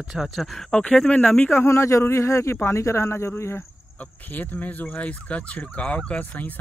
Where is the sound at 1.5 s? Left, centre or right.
Left.